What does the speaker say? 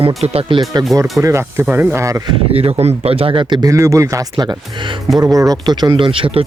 সামর্থ্য থাকলে একটা ঘর করে রাখতে পারেন। আর এরকম জায়গাতে ভ্যালুয়েবল গাছ লাগান, বড় বড় রক্তচন্দন, শ্বেত।